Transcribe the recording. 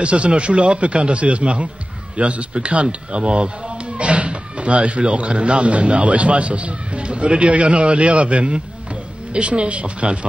Ist das in der Schule auch bekannt, dass Sie das machen? Ja, es ist bekannt, aber na, ich will ja auch keine Namen nennen, aber ich weiß das. Würdet ihr euch an eure Lehrer wenden? Ich nicht. Auf keinen Fall.